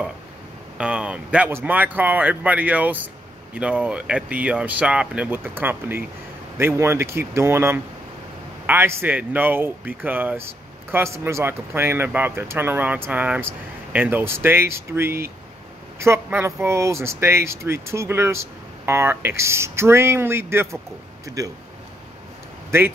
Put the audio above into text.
That was my call. Everybody else, you know, at the shop and then with the company, they wanted to keep doing them. I said no because customers are complaining about their turnaround times, and those stage 3 truck manifolds and stage 3 tubulars are extremely difficult to do. They